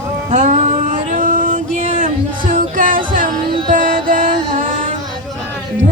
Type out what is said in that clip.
ఆరోగ్యం సుఖ సంపద.